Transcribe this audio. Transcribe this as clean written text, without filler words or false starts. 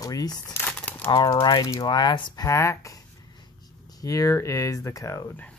Least. Alrighty, last pack. Here is the code.